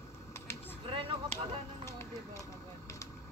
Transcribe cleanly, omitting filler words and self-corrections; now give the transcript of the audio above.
Preno kapag ano no, di ba? Pag ano.